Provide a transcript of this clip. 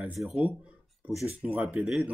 0, pour juste nous rappeler.